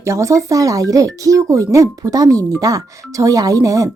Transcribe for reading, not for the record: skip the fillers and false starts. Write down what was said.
6살 아이를 키우고 있는 보담이입니다. 저희 아이는